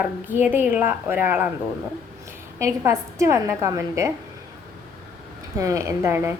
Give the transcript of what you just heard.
വർഗീയതയുള്ള ഒരാളാണെന്ന് തോന്നുന്നു. എനിക്ക് ഫസ്റ്റ് വന്ന കമൻറ്റ് എന്താണ്?